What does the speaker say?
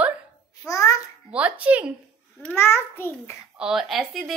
For watching nothing. और ऐसी।